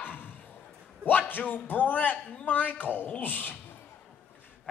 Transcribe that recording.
What do Bret Michaels